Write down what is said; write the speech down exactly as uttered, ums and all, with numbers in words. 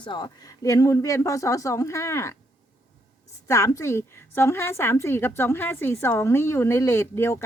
เหรียญหมุนเวียนพศสองห้า สามสี่สองห้าสามสี่กับสองห้าสี่สองนี่อยู่ในเลทเดียวกัน